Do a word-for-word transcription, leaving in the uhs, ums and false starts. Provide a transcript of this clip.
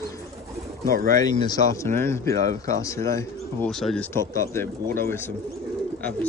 Not raining this afternoon, it's a bit overcast today. I've also just topped up their water with some apple.